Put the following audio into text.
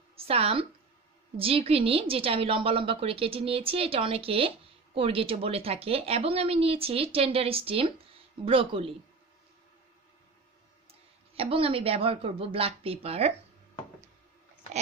সাম zucchini, যেটা আমি লম্বা লম্বা করে কেটে নিয়েছি, এটা অনেকে কোরগেটও বলে থাকে। এবং আমি নিয়েছি tender steam broccoli, এবং আমি ব্যবহার করব ব্ল্যাক পেপার।